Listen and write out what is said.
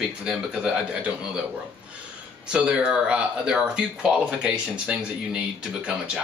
Speak for them because I don't know that world. So there are a few qualifications, things that you need to become a chaplain.